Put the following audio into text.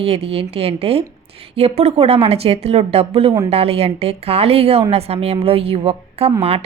ఏంటి అంటే, ఎప్పుడు కూడా మన చేతిలో డబ్బులు ఉండాలి అంటే ఖాళీగా ఉన్న సమయంలో ఈ ఒక్క మాట.